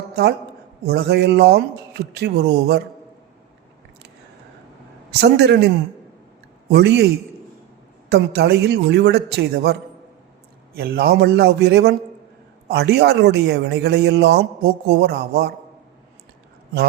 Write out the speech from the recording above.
உலகையெல்லாம் சுற்றி வருபவர். சந்திரனின் ஒளியை தம் தலையில் ஒளிவிடச் செய்தவர். எல்லாம் வல்ல அவ்விறைவன் அடியார்களுடைய வினைகளையெல்லாம் போக்குபவர் ஆவார்.